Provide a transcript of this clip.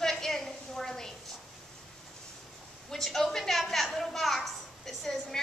Put in your link, which opened up that little box that says.